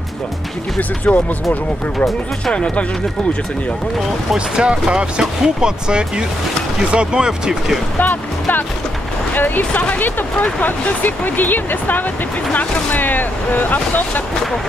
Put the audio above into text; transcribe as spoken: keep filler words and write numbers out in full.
Да. Тільки після цього ми зможемо прибрати. Ну, звичайно, так же ж не вийде ніяк. О, ось ця а, вся купа — це і, із одної автівки. Так, так. Е, І взагалі-то просьба до всіх водіїв не ставити під знаками е, авто в таку.